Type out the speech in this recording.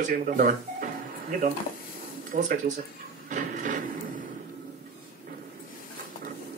Я ему дам. Давай. Не дам. Он скатился.